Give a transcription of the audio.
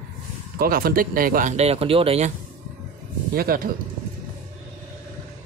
Có cả phân tích đây các bạn, đây là con diode đấy nhá. Nhắc cả thử.